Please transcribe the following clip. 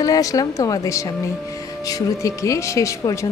চলে আসলাম তোমাদের সামনে। শুরু থেকে শেষ পর্যন্ত।